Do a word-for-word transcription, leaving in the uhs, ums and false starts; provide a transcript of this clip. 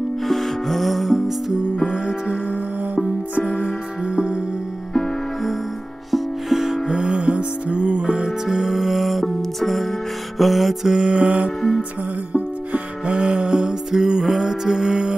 Hast du heute Abend Zeit für mich? Hast du heute Abend Zeit, heute Abend Zeit? Hast du heute